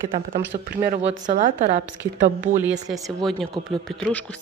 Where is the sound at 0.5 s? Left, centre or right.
Right.